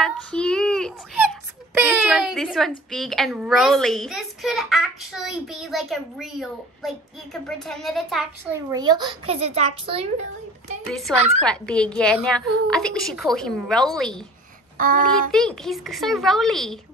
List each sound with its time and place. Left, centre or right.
0.0 s child singing: centre
2.9 s a woman's voice: centre
8.7 s a child's voice: centre
10.9 s a woman's voice: centre
11.1 s a child's voice: centre
11.4 s a woman's voice: centre
14.8 s a child's voice: right
15.3 s a woman's voice: centre